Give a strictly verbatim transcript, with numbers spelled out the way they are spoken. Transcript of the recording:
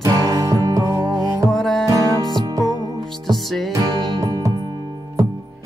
I don't know what I'm supposed to say.